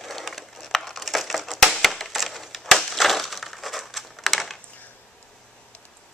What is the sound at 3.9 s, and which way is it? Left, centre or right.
Typewriter, centre.